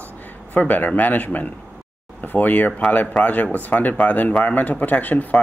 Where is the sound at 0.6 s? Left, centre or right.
Left.